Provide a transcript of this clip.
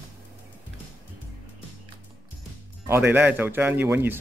我哋咧就將呢碗熱